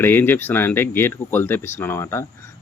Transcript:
ఇక్కడ ఏం చేపిస్తున్నా అంటే గేట్కు కొలత తెప్పిస్తున్నాను అనమాట.